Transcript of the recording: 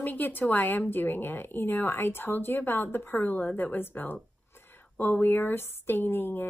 Let me get to why I'm doing it. You know, I told you about the pergola that was built. Well, we are staining